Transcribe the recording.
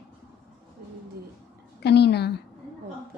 Hindi. Kanina. Opo.